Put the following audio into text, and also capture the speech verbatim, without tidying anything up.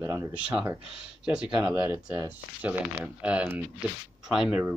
bit under the shower, just to kind of let it uh, fill in here. Um, the primary